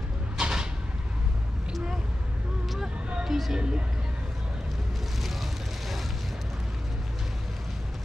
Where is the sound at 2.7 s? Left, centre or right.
Centre.